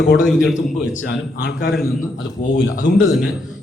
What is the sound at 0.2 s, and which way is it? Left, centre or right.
Speech, centre.